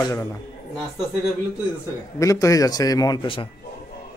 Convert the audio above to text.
যাবে না। আস্তে আস্তে এটা বিলুপ্ত হয়ে যাচ্ছে। বিলুপ্ত হয়ে যাচ্ছে এই মহান পেশা।